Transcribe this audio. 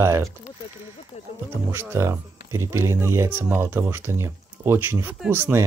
Потому что перепелиные яйца мало того, что они очень вкусные.